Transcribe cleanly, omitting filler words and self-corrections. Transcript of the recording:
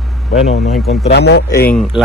Bueno, nos encontramos en la